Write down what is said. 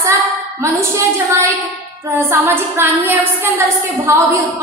साथ मनुष्य जहाँ एक सामाजिक प्राणी है, उसके अंदर उसके भाव भी उत्पन्न।